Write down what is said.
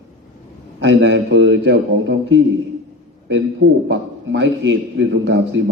ให้นายอำเภอเจ้าของท้องที่ เป็นผู้ปักไม้เขตวิรุงกาบสี